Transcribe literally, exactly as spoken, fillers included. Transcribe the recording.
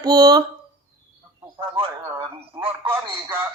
ปู ถ้าด้วยเอองวดก้อนอีกอะ